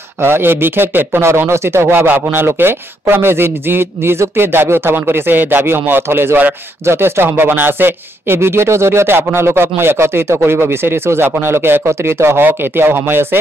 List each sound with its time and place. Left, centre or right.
0.2 s speech: right